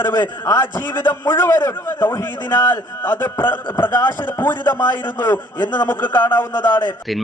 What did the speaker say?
ആ ജീവിതം മുഴുവനും തൗഹീദിനാൽ അത് പ്രകാശപൂരിതമായിരുന്നു എന്ന് നമുക്ക് കാണാവുന്നതാണ്.